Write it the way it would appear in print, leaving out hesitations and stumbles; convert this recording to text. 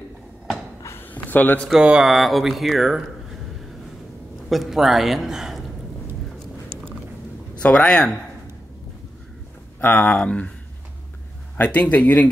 So let's go over here with Brian. So Brian, I think that you didn't